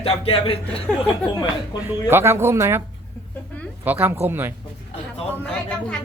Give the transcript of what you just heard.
จับแกไปพูดคำคมอ่ะคนดูเยอะ ขอคำคมหน่อยครับ ขอคำคมหน่อย ไม่ต้องทำ